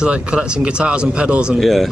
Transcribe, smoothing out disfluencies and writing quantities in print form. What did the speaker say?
Like collecting guitars and pedals and